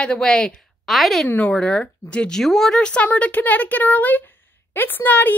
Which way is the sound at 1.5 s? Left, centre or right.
Left.